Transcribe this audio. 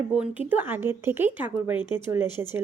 বোন কিন্তু আগের থেকেই ঠাকুর বাড়িতে চলে এসেছিল।